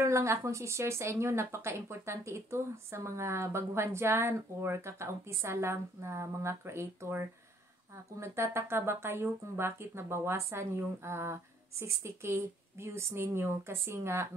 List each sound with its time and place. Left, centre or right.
0.0 s speech: right